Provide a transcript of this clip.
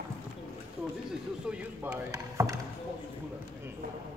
So this is also used by sports school.